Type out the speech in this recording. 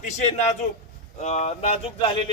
अतिशय नाजूक झालेली.